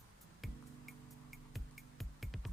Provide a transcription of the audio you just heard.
(no speech)